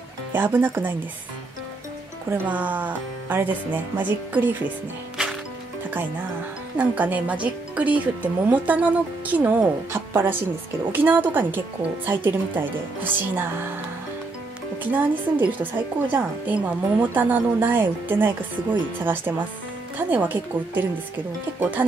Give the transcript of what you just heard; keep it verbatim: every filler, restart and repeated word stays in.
いや、危なくないんです。これはあれですね、マジックリーフですね。高いな。なんかね、マジックリーフって桃棚の木の葉っぱらしいんですけど、沖縄とかに結構咲いてるみたいで欲しいな。沖縄に住んでる人最高じゃん。で、今桃棚の苗売ってないかすごい探してます。種は結構売ってるんですけど、結構種